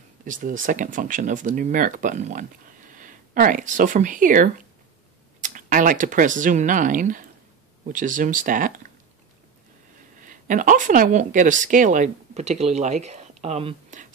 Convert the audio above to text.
Is the second function of the numeric button one. All right, so from here, I like to press zoom 9, which is ZoomStat. And often I won't get a scale I particularly like.